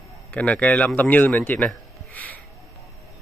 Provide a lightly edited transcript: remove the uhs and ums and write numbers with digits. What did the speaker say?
Cây này cây lâm tâm như nè anh chị nè.